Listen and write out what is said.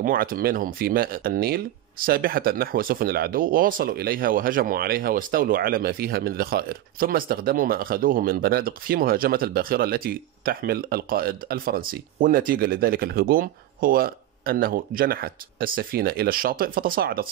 مجموعة منهم في ماء النيل سابحة نحو سفن العدو، ووصلوا إليها وهجموا عليها واستولوا على ما فيها من ذخائر، ثم استخدموا ما أخذوه من بنادق في مهاجمة الباخرة التي تحمل القائد الفرنسي. والنتيجة لذلك الهجوم هو أنه جنحت السفينة إلى الشاطئ، فتصاعدت.